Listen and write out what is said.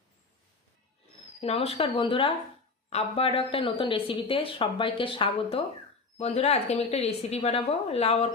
নমস্কার বন্ধুরা, আবারও একটা নতুন রেসিপিতে সবাইকে স্বাগত। বন্ধুরা, আজকে আমি একটা রেসিপি বানাবো লাউ আর।